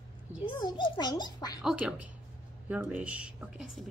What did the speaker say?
Yes. No, this one, this one. Okay, okay. Your wish. Okay, I.